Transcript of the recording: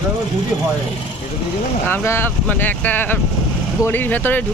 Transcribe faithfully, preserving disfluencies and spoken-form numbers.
যদি হয় আমরা মানে একটা গলির ভেতরে।